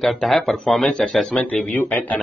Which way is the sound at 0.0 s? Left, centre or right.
Centre.